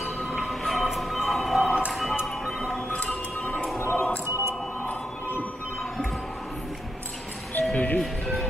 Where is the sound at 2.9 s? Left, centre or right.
Left.